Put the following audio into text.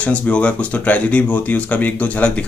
भी होगा, कुछ तो ट्रेजेडी भी होती है, उसका भी एक दो झलक दिखा।